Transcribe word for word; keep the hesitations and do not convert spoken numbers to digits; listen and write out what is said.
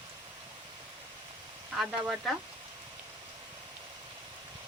আদা বাটা।